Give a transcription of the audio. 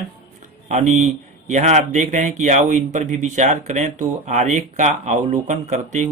यानी यहाँ आप देख रहे हैं कि आओ इन पर भी विचार करें, तो आरेख का अवलोकन करते।